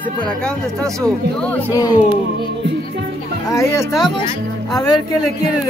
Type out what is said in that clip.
Por acá donde está su... Ahí estamos. A ver qué le quiere.